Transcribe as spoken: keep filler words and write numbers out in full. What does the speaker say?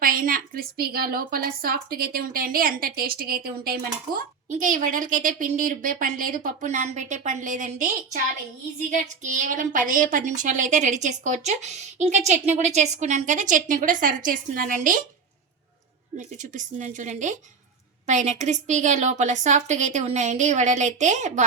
పైన క్రిస్పీగా లోపల సాఫ్ట్గా అయితే ఉంటాయండి. అంత టేస్ట్గా అయితే ఉంటాయి మనకు. ఇంకా ఈ వడలకైతే పిండి రుబ్బే పని లేదు, పప్పు నానబెట్టే పని లేదండి. చాలా ఈజీగా కేవలం పదే పది నిమిషాల్లో అయితే రెడీ చేసుకోవచ్చు. ఇంకా చట్నీ కూడా చేసుకున్నాను కదా, చట్నీ కూడా సర్వ్ చేస్తున్నానండి. మీకు చూపిస్తున్నాను చూడండి. పైన క్రిస్పీగా లోపల సాఫ్ట్గా అయితే ఉన్నాయండి ఈ వడలైతే.